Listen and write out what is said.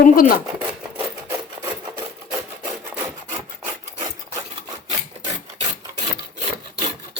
తురుముకుందాం.